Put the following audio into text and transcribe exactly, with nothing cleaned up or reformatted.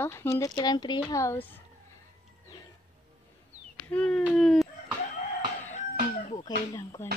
Oh, nindot ka lang tree house. Hmm. Mubo kayo lang ko.